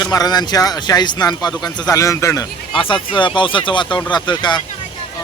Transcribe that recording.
महाराजांच्या शाही स्नान पादुकांचं झाल्यानंतर असाच पावसाचं वातावरण राहतं का?